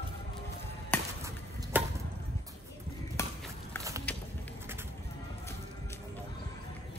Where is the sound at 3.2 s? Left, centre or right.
Centre.